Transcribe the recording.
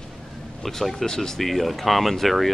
Looks like this is the commons area.